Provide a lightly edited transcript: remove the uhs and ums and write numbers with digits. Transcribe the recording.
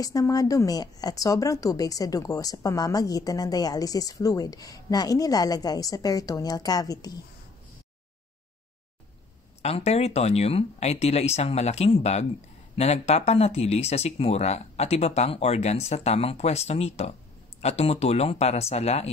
Ng mga dumi at sobrang tubig sa dugo sa pamamagitan ng dialysis fluid na inilalagay sa peritoneal cavity. Ang peritoneum ay tila isang malaking bag na nagpapanatili sa sikmura at iba pang organs sa tamang pwesto nito at tumutulong para sa lain.